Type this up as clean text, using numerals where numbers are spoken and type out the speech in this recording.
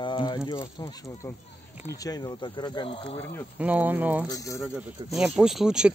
А дело в том, что вот он нечаянно вот так рогами ковырнет. Но. Рога-то как Не, пусть лучше.